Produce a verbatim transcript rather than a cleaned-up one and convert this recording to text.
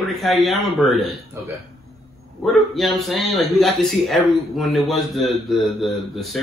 Where the Kageyama bird at? Okay. Where the, you know what I'm saying? Like, we got to see every, when there was the, the, the, the